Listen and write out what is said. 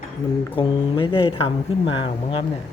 มันคงไม่ได้ทำขึ้นมาหรอกมั้งครับเนี่ย